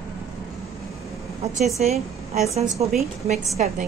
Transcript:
अच्छे से एसेंस को भी मिक्स कर देंगे।